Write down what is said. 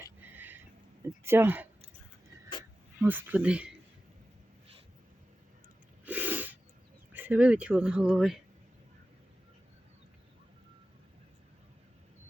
Ця, господи, все вилетіло з голови.